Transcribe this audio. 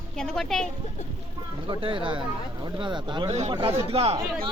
కింద కొట్టే. కొట్టే రోడ్డు మీద.